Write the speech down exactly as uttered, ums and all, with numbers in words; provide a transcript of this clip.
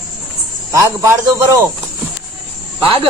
ભાગ પાડજો પરો. ભાગ.